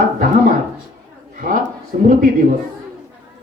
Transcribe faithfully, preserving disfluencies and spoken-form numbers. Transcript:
दहा मार्च हा स्मृती दिवस.